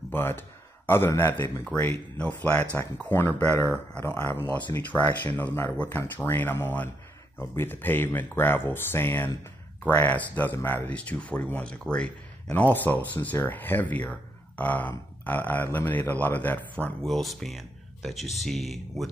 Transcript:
But other than that, they've been great. No flats. I can corner better. I haven't lost any traction, no matter what kind of terrain I'm on. Be it the pavement, gravel, sand, grass, doesn't matter. These 241s are great. And also, since they're heavier, I eliminated a lot of that front wheel spin that you see with